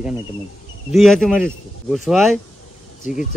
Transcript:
এখানে একটা মারিস, দুই হাতে মারিস তো। গোসাই চিকিৎসা।